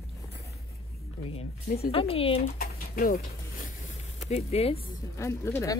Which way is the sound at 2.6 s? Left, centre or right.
Left.